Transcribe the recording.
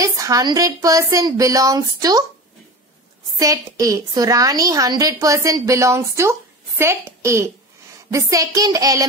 This 100% belongs to set A. So Rani 100% belongs to set A. The second element